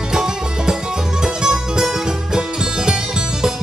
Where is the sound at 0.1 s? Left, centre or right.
Centre.